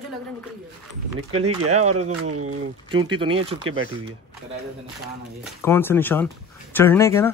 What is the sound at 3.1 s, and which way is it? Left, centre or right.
Speech, centre.